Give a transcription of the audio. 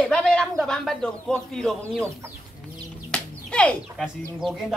Babeeramu nga bambadde obukofiira obumyufu. Kati ng'ogenda.